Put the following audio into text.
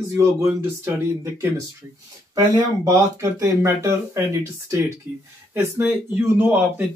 You are going to study in the chemistry. पहले हम बात करते हैं matter and its state की। इसमें आपने।